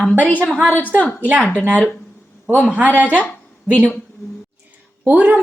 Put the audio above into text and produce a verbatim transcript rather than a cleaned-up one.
అంబరీష మహారాజుతో ఇలా అంటున్నారు. ఓ మహారాజా, విను. పూర్వం.